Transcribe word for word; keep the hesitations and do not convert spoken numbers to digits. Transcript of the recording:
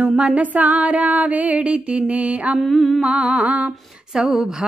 మనసారా వేడి తినే అమ్మా సౌభా.